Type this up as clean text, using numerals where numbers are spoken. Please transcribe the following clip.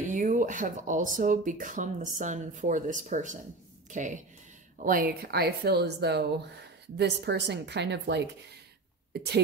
You have also become the sun for this person, okay? Like, I feel as though this person kind of like takes